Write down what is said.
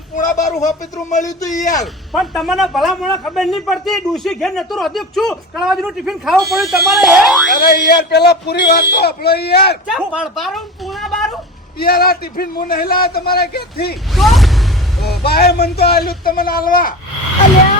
11:45 હોપિતરું મળ્યું તું યાર. પણ તમને ભલા મોણા ખબર નહીં પડતી, ડૂસી ઘેર નતું રોધ્યું છું, કળવાજીનું ટિફિન ખાવું પડ્યું તમારે, હે? અરે યાર, પેલા પૂરી વાત તો આપણો યાર. ચમ ભળભારું 11:45? યાર, આ ટિફિન હું નહીં લાવ્યો તમારા ઘેરથી. તો? બાએ મન તો આલ્યું જ તમને આલવા. અલ્યા.